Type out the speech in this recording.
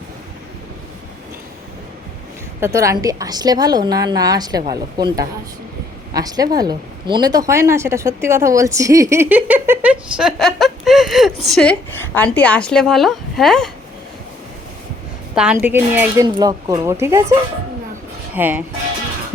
তা তোর আন্টি আসলে ভালো না না আসলে ভালো, কোনটা? আসলে ভালো। মনে তো হয় না, সেটা সত্যি কথা বলছি। সে আন্টি আসলে ভালো। হ্যাঁ, তা আন্টিকে নিয়ে একদিন ব্লগ করব, ঠিক আছে? হ্যাঁ।